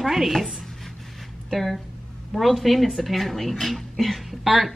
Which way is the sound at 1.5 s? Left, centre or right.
Centre.